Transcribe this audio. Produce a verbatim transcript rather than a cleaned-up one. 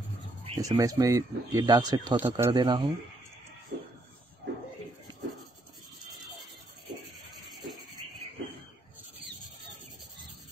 जैसे मैं इसमें ये डार्क सेट थोड़ा थोड़ा कर दे रहा हूँ।